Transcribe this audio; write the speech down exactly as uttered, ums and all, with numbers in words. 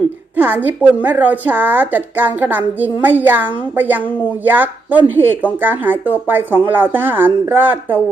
ทหารญี่ปุ่นไม่รอช้าจัดการกระหน่ำยิงไม่ยั้งไปยังงูยักษ์ต้นเหตุของการหายตัวไปของเหล่าทหารราช